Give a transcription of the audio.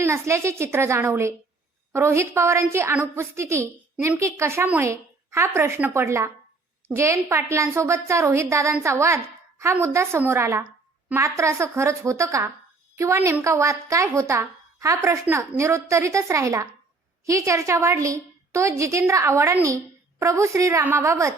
नसल्याचे चित्र जाणवले. रोहित पवारांची अनुपस्थिती नेमकी कशामुळे हा प्रश्न पडला. जयंत पाटलांसोबतचा रोहितदादांचा वाद हा मुद्दा समोर आला. मात्र असं खरंच होतं का किंवा नेमका वाद काय होता हा प्रश्न निरुत्तरितच राहिला. ही चर्चा वाढली तो जितेंद्र आव्हाडांनी प्रभू श्रीरामाबाबत.